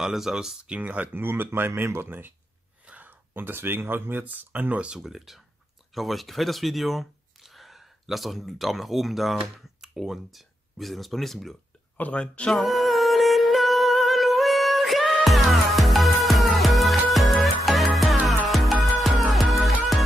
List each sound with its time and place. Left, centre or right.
0.0 s speech: centre
0.7 s speech: right
4.8 s speech: centre
12.0 s speech: left
12.5 s humming: centre